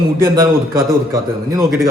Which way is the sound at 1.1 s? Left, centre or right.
Centre.